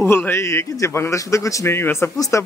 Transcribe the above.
बोल रही है कि बांग्लादेश में तो कुछ नहीं हुआ, सब कुछ।